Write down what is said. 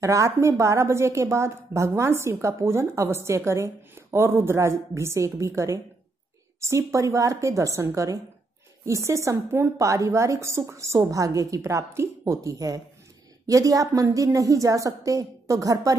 रात में 12 बजे के बाद भगवान शिव का पूजन अवश्य करें और रुद्राभिषेक भी करें। शिव परिवार के दर्शन करें। इससे संपूर्ण पारिवारिक सुख सौभाग्य की प्राप्ति होती है। यदि आप मंदिर नहीं जा सकते तो घर पर।